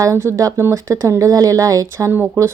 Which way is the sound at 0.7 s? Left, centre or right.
Right.